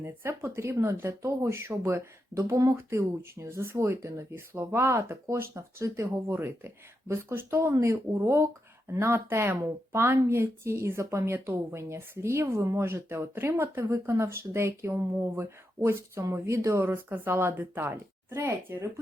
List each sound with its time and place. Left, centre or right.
0.0 s speech: right